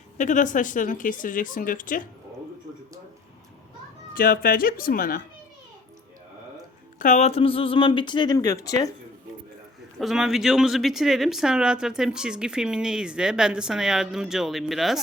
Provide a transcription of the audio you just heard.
Ne kadar saçlarını kestireceksin Gökçe? Cevap verecek misin bana? Kahvaltımızı o zaman bitirelim Gökçe. O zaman videomuzu bitirelim. Sen rahat rahat hem çizgi filmini izle. Ben de sana yardımcı olayım biraz.